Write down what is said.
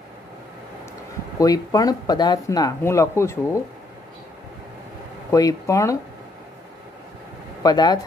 કોઈ પણ પદાર્થના, હું લખું છું, કોઈ પણ પદાર્થ.